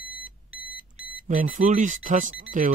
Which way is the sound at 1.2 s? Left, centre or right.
Right.